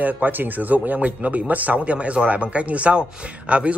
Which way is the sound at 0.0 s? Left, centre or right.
Right.